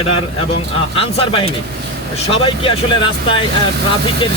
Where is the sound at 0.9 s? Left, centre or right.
Left.